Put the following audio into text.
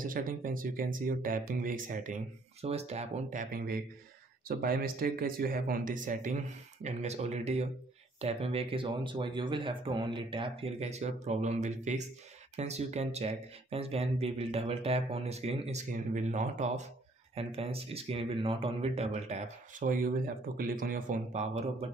Setting, friends, you can see your tapping wake setting. So let's tap on tapping wake. So by mistake guys you have on this setting, and guys already your tapping wake is on, so you will have to only tap here guys, your problem will fix. Friends, you can check. Friends, when we will double tap on screen, screen will not off, and friends, screen will not on with double tap. So you will have to click on your phone power off button.